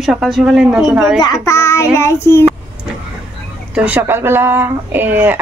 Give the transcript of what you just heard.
সকাল সকালে নতুন আরেকটি। তো সকালবেলা।